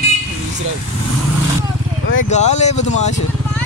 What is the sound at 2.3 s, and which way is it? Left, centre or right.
Speech, centre.